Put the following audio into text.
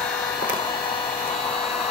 (no speech)